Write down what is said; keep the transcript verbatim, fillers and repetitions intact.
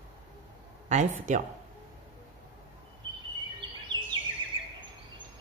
F 调。